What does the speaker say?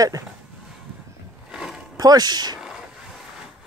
Push.